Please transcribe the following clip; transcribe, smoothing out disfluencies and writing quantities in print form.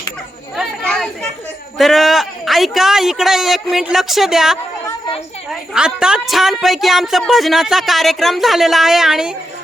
तर ऐका, इकडे एक मिनिट लक्ष द्या. आता छानपैकी आमचा भजनाचा कार्यक्रम झालेला आहे आणि.